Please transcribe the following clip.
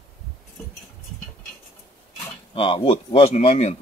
Вот важный момент.